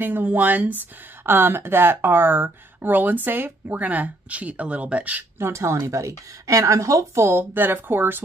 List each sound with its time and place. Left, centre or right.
0.0 s speech: right
5.4 s a woman's voice: right
7.2 s speech: right